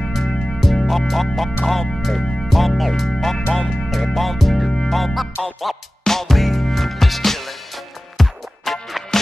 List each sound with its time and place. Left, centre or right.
0.1 s music: centre
2.0 s speech: centre
2.4 s music: centre
3.5 s speech: centre
4.6 s music: centre
4.9 s music: centre
5.4 s speech: centre
6.0 s music: centre